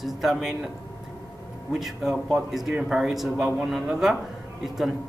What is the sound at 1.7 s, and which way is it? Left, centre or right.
Speech, centre.